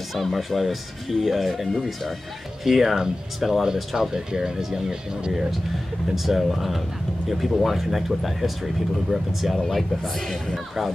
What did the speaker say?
Martial artist, he and movie star. He spent a lot of his childhood here in his younger years, and so people want to connect with that history. People who grew up in Seattle like the fact and are proud.